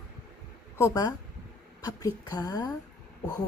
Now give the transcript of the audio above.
호박, 파프리카, 오호.